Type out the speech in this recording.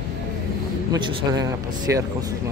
Muchos salen a pasear con sus